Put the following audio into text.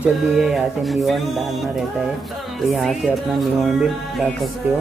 भी है, यहाँ से नियॉन डालना रहता है तो यहाँ से अपना नियॉन भी डाल सकते हो।